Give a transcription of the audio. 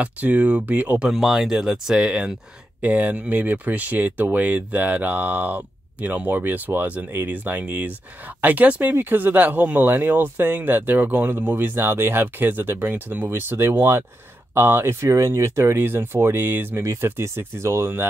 To be open-minded, let's say, and maybe appreciate the way that, you know, Morbius was in 80s, 90s. I guess maybe because of that whole millennial thing that they were going to the movies now, they have kids that they're bringing to the movies, so they want, if you're in your 30s and 40s, maybe 50s, 60s, older than